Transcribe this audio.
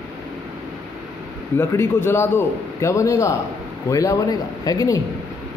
लकड़ी को जला दो, क्या बनेगा? कोयला बनेगा, है कि नहीं?